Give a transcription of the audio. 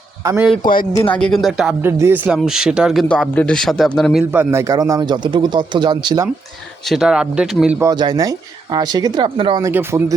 আমি এই কয়েকদিন আগে কিন্তু একটা আপডেট দিয়েছিলাম, সেটার কিন্তু আপডেটের সাথে আপনারা মিল পান নাই, কারণ আমি যতটুকু তথ্য জানছিলাম সেটার আপডেট মিল পাওয়া যায় নাই। আর সেক্ষেত্রে আপনারা অনেকে ফোন।